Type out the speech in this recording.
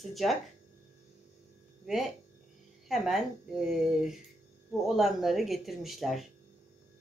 Sıcak ve hemen bu olanları getirmişler.